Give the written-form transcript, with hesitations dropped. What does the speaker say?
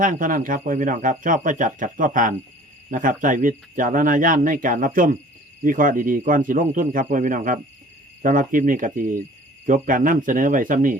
ทางเท่านั้นครับพ่อพี่น้องครับ ชอบก็จัดขัดก็ผ่านนะครับใช้วิจารณญาณในการรับชม วิเคราะห์ดีๆก่อนสิลงทุนครับพ่อพี่น้องครับ สำหรับคลิปนี้ก็ที่จบการนำเสนอไว้ซ้ำนี้